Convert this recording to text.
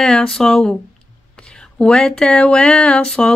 وتواصوا. وتواصوا.